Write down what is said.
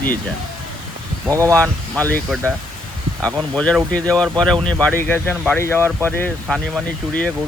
দিয়েছেন, ভগবান মালিক ওটা। এখন বোঝাটা উঠিয়ে দেওয়ার পরে উনি বাড়ি গেছেন। বাড়ি যাওয়ার পরে সানি মানি চুড়িয়ে গরু।